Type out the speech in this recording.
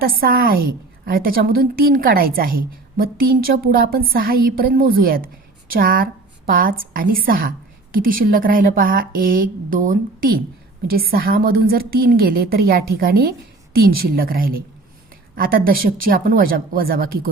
आता 6 आहे आणि त्याच्यामधून 3 काढायचं आहे. मग 3च्या पुढं आपण 6 येईपर्यंत मोजूयात. 4, 5 आणि 6. किती शिल्लक राहिलं पहा, 1, 2, 3. म्हणजे 6मधून जर 3 गेले तर या ठिकाणी 3 शिल्लक राहिले. आता दशकची आपण वजाबाकी करू.